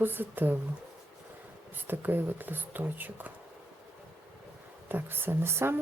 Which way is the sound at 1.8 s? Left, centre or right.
Right.